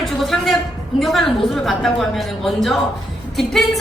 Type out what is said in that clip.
주고 상대 공격하는 모습을 봤다고 하면 먼저 디펜스.